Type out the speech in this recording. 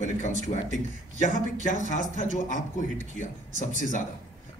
When it comes to acting. यहाँ पे क्या खास था जो आपको हिट किया सबसे ज्यादा?